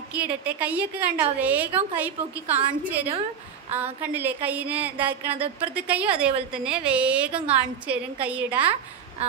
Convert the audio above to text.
ഇടട്ടെ. കൈയൊക്കെ കണ്ടോ, വേഗം കൈ പൊക്കി കാണിച്ചു തരും. കണ്ടില്ലേ കൈയിനെ ഇതാക്കണത്. ഇപ്പുറത്തെ കൈയും അതേപോലെ തന്നെ വേഗം കാണിച്ചു തരും കൈയിടാ.